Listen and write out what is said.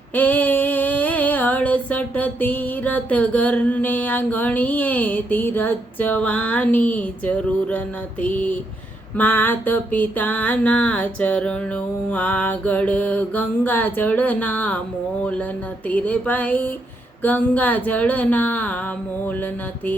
એ 68 તીરથ ઘરને આંગણીએ તીરથ જવાની જરૂર નથી. માત પિતાના ચરણો આગળ ગંગા જળના મોલ નથી રે ભાઈ, ગંગા જળના મોલ નથી.